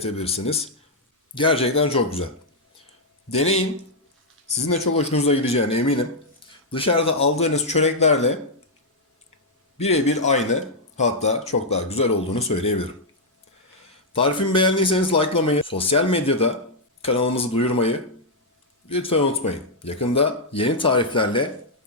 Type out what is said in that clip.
Tüketebilirsiniz. Gerçekten çok güzel. Deneyin. Sizin de çok hoşunuza gideceğine eminim. Dışarıda aldığınız çöreklerle birebir aynı, hatta çok daha güzel olduğunu söyleyebilirim. Tarifimi beğendiyseniz likelamayı, sosyal medyada kanalımızı duyurmayı lütfen unutmayın. Yakında yeni tariflerle.